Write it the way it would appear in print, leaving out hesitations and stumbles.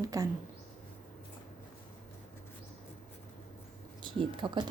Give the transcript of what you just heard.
กัน ขีดเขาก็